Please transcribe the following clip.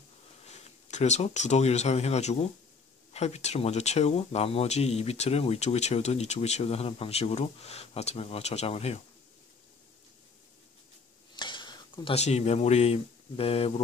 그래서 두 덩이를 사용해가지고 8비트를 먼저 채우고 나머지 2비트를 뭐 이쪽에 채우든 이쪽에 채우든 하는 방식으로 ATmega가 저장을 해요. 그럼 다시 메모리 map으로.